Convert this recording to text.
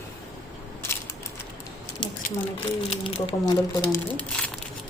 Next మనకి ఇంకొక model కూడా ఉంది.